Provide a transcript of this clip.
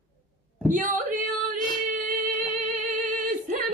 Yar yar.